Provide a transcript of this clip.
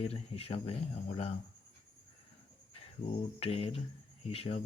হিসাবে আমরা ফুটের হিসাবে।